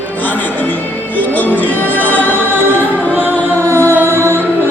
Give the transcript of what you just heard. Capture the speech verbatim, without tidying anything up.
သားနဲ့သမီးကိုသုံးချိန်ချလိုက်ပါခင်ဗျာ။